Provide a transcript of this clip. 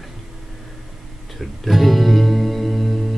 Today.